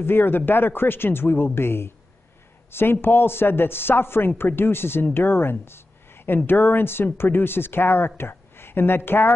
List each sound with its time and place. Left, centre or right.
0.0 s a man's voice: left